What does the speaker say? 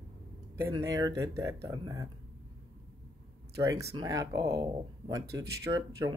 Been there, did that, done that. Drank some alcohol, went to the strip joint.